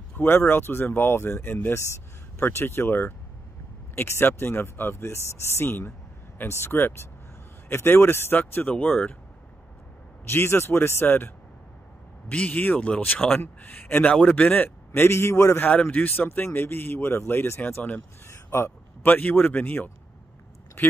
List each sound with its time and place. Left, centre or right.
0.2 s speech: left
2.4 s speech: left
5.9 s a sound: left
6.5 s a man's voice: left
10.3 s speech: left
12.3 s speech: left
13.4 s speech: left
14.2 s speech: left
14.9 s a man's voice: left
15.7 s speech: left
16.3 s speech: left
18.2 s a sound: left
19.1 s speech: left